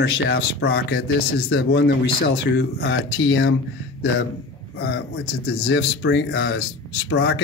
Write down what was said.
Shaft sprocket. This is the one that we sell through TM, the what's it, the Ziff sprocket.